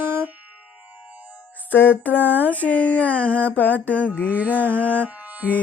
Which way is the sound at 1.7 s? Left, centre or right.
Left.